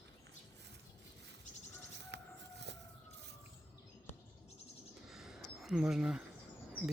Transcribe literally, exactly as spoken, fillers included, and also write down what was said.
Можна.